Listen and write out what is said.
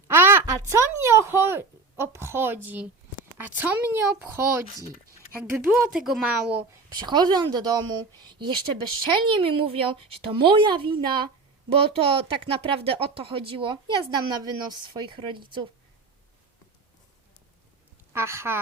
A co mnie obchodzi? A co mnie obchodzi? Jakby było tego mało, przychodzą do domu i jeszcze bezczelnie mi mówią, że to moja wina, bo to tak naprawdę o to chodziło. Ja znam na wynos swoich rodziców. Aha.